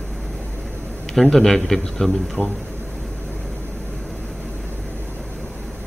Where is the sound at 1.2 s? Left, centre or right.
Centre.